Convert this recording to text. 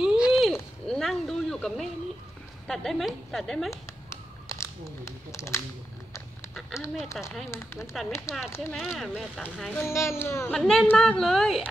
นี่นั่งดูอยู่กับแม่นี่ ตัดได้ไหมตัดได้ไหม แม่ตัดให้มามันตัดไม่ขาดใช่ไหมแม่ตัดให้ มันแน่นมาก มันแน่นมากเลย